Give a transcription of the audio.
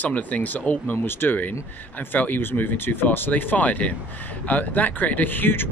Some of the things that Altman was doing and felt he was moving too fast, so they fired him. That created a huge